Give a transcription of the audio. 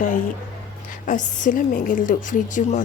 అస్సలు మిగలదు ఫ్రిడ్జ్.